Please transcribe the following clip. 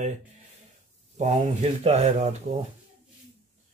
पाँव हिलता है रात को।